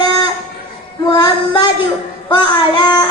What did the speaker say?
Muhammad wa ala.